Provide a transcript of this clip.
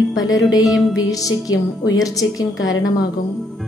പലരുടെയും വീഴ്ചയ്ക്കും ഉയർച്ചയ്ക്കും കാരണമാകും.